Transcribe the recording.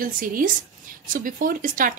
Series. So before starting